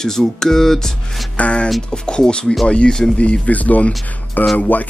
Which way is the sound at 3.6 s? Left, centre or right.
Left.